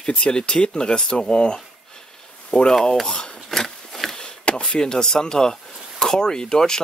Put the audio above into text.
Spezialitätenrestaurant. Oder auch noch viel interessanter, Corey, Deutschland.